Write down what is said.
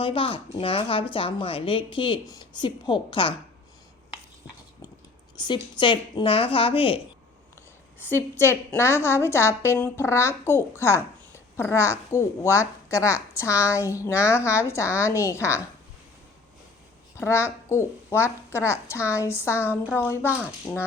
บาทนะคะพี่จ๋าหมายเลขที่ 16 ค่ะ 17 นะคะพี่ 17 นะคะพี่จ๋าเป็นพระกุค่ะ พระกุวัดกระชายนะคะพี่จ๋านี่ค่ะ พระกุวัดกระชาย 300 บาทนะ